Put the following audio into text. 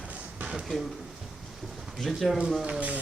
Таким життєвим.